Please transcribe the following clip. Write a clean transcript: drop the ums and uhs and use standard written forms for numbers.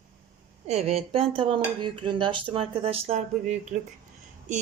Evet, ben tavamın büyüklüğünde açtım arkadaşlar. Bu büyüklük.